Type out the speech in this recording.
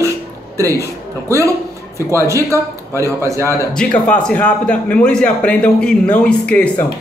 3. Tranquilo? Ficou a dica? Valeu, rapaziada. Dica fácil e rápida. Memorize e aprendam e não esqueçam.